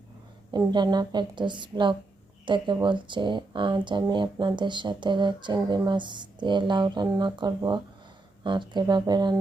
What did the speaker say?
Imrana Ferdous blog থেকে বলছি। আজ আমি আপনাদের সাথে চিংড়ি মাছ দিয়ে লাউ রান্না করব। আর কীভাবে রান্না।